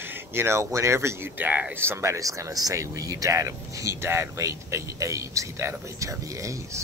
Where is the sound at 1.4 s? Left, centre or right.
Right.